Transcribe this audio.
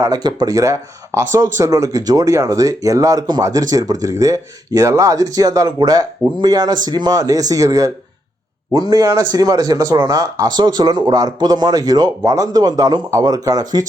அழைக்கப்படுகிற அசோக் செல்வனுக்கு ஜோடியானது எல்லாருக்கும் அதிர்ச்சி ஏற்படுத்தியிருக்குது. இதெல்லாம் அதிர்ச்சியாக இருந்தாலும் கூட உண்மையான சினிமா நேசிகர்கள், உண்மையான சினிமா ரசிகர் என்ன சொல்லணும்னா, அசோக் செல்வன் ஒரு அற்புதமான ஹீரோ. வளர்ந்து வந்தாலும் அவருக்கான ஃபியூச்சர்.